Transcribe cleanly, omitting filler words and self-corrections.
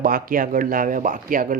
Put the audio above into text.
બાકી આગળ લાવ્યા, બાકી આગળ.